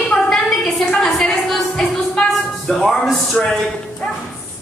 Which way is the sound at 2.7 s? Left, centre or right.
Centre.